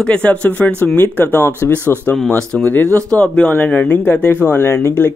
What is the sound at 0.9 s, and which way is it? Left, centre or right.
Speech, left.